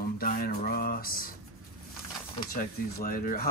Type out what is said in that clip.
Diana Ross. We'll check these later.